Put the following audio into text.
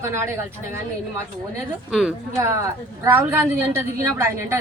నాడే కలిసిన కానీ ఎన్ని మాటలు పోలేదు. ఇక రాహుల్ గాంధీ వెంట తిరిగినప్పుడు ఆయన వెంట.